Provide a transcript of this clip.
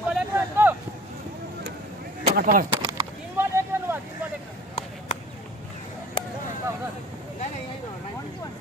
पकड़ पकड़। 3 ball 1 run हुआ, 3 बॉल 1 रन।